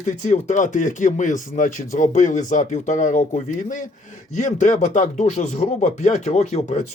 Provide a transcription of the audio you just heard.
Ці втрати, які ми, значить, зробили за півтора року війни, їм треба так дуже згруба 5 років працювати.